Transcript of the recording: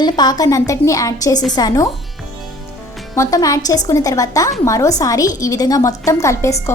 పాకాన్ని అంతటిని యాడ్ చేసేసాను. మొత్తం యాడ్ చేసుకున్న తర్వాత మరోసారి ఈ విధంగా మొత్తం కలిపేసుకోవాలి.